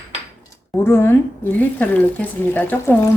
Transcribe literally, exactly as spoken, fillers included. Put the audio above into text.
물은 일 리터를 넣겠습니다. 조금.